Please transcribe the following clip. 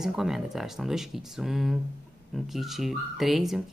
Encomendas, tá? São dois kits, um kit 3 e um